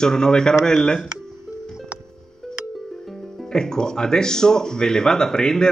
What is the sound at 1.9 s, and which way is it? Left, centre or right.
Music, right.